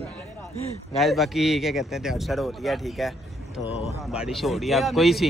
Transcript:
Guys बाकी क्या कहते हैं, तैयार हो रही है, ठीक है। तो बारिश हो रही है, अब कोई सी।